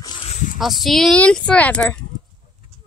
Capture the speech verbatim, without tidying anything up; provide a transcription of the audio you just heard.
I'll see you in forever.